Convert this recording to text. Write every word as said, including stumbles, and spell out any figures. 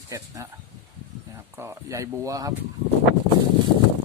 เอ็ดนะ นะครับก็ใยบัวครับ